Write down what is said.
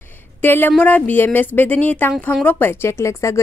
Teliamura BMS bedeni tangphangrok bai cheklekjagwi.